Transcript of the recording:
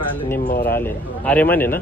निम्मावर आले. अरे माने ना.